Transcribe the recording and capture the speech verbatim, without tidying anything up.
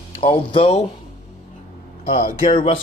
Although uh, Gary Russell